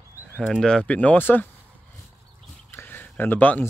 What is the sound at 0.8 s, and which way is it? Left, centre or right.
Speech, left.